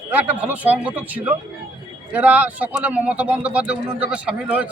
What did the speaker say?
এরা একটা ভালো সংগঠক ছিল। এরা সকলে মমতা বন্দ্যোপাধ্যায় উন্নয়ন জোটে সামিল হয়েছে।